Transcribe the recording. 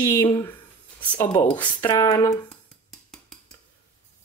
Z obou stran.